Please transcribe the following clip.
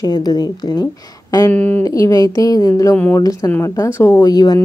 చేయొద్దు వీటిని. అండ్ ఇవైతే ఇందులో మోడల్స్ అనమాట. సో ఇవన్నీ.